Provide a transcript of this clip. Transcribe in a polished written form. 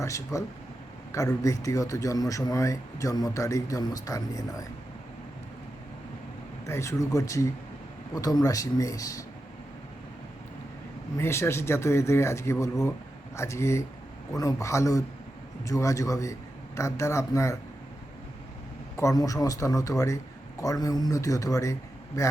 রাশিফল কারোর ব্যক্তিগত জন্ম সময়, জন্ম তারিখ, জন্মস্থান নিয়ে নয়। তাই শুরু করছি প্রথম রাশি মেষ। মেষ রাশি জাতকদের আজকে বলবো, আজকে কোনো ভালো যোগাযোগ হবে, তার দ্বারা আপনার কর্মসংস্থান হতে পারে, কর্মে উন্নতি হতে পারে।